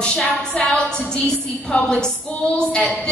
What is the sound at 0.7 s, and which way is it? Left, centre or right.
A woman's voice, centre.